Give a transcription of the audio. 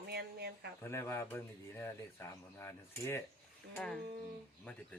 แม่นแม่นครับ เพิ่นเลยว่าเบิ่งดีๆนะเลข3เพิ่นว่าจังซี่ ค่ะ มันสิเป็น